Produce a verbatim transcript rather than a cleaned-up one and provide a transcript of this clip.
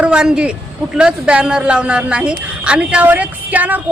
परवानगी कुठलंच बॅनर लावणार नाही आणि त्यावर एक स्कॅनर.